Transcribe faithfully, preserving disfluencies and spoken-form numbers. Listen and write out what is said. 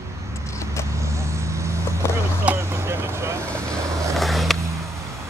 Really sorry I'm just getting a chat.